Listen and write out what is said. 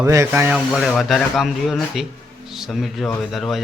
હવે કાંઈ આમ પડે વધારે કામ રહ્યું નથી. સમીર જો હવે દરવાજા.